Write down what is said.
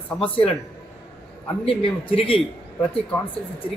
సమస్యలను అన్నీ మేము తిరిగి ప్రతి కాన్స్టిట్యున్సీ తిరిగి.